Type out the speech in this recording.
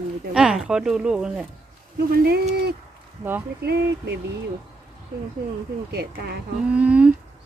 แต่ว่า ขอดูลูกนั่นแหละ ลูกมันเล็ก เหรอ เล็กๆ baby อยู่เพิ่งแกะตาเขา อืม